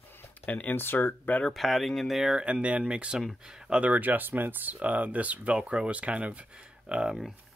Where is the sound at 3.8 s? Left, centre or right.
Right.